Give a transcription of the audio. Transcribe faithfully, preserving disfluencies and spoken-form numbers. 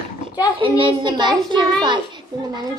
And then the manager was like, then the manager.